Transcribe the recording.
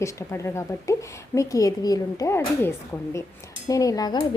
ఇష్టపడరు కాబట్టి మీకు ఏది వీలుంటే అది వేసుకోండి. నేను ఇలాగా.